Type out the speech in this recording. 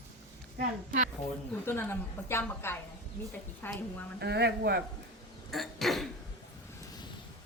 กัน คน กูตัวนั้นน่ะประจำบักไก่นะมีแต่ขี้ไข่หัวมัน อันแรกกูแบบ